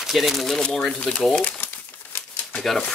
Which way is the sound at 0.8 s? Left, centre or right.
Left.